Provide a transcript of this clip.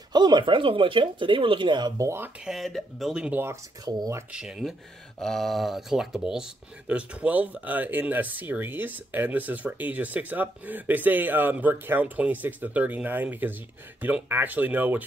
Hello, my friends. Welcome to my channel. Today we're looking at Blockhead Building Blocks Collection collectibles. There's 12 in a series, and this is for ages 6 up. They say brick count 26 to 39 because you don't actually know which